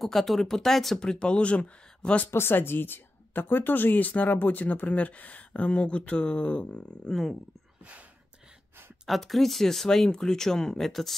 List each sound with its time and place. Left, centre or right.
0.0 s speech: centre
0.9 s speech: centre
2.3 s speech: left
7.1 s speech: centre
9.0 s speech: centre